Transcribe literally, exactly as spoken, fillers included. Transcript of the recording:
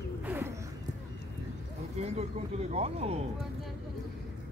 Stai tenendo il conto del gol o?